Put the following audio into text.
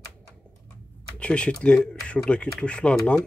Çeşitli şuradaki tuşlarla.